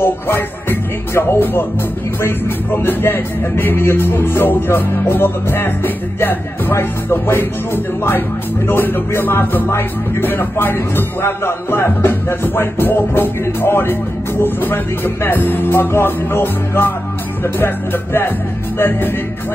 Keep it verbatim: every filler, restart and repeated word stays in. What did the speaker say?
Christ is the King Jehovah. He raised me from the dead and made me a true soldier. All other paths lead to death. Christ is the way, truth, and life. In order to realize the light, you're gonna fight until you have nothing left. That's when Paul broken and hearted, you will surrender your mess. My God's an awesome God. He's the best of the best. Let him in.